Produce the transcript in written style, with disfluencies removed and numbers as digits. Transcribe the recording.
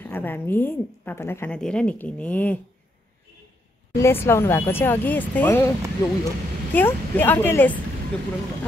अब हामी पापालाई खाना दिएर निक्लिने। लेस लाउनु भएको चाहिँ अघि यस्तै के हो? ए अर्कै लेस।